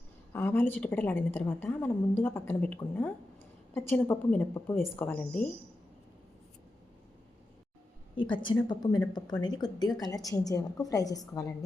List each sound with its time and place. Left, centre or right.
0.3 s a woman's voice: centre
8.1 s a woman's voice: left